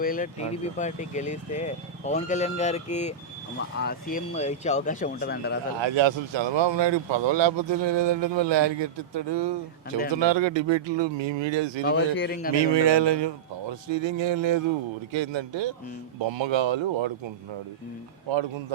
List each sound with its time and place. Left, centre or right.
0.0 s speech: centre
5.8 s speech: right
11.8 s a man's voice: left
12.7 s speech: right